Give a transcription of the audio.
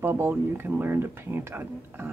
Bubble, you can learn to paint a